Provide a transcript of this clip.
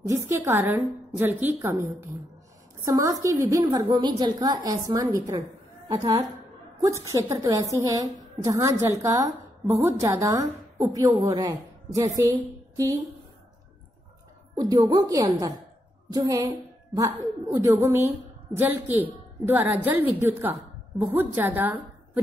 जिसके कारण जल की कमी होती है। समाज के विभिन्न वर्गों में जल का असमान वितरण, अर्थात कुछ क्षेत्र तो ऐसे हैं जहां जल का बहुत ज्यादा उपयोग हो रहा है, जैसे कि उद्योगों के अंदर जो है उद्योगों में जल के द्वारा जल विद्युत का बहुत ज्यादा।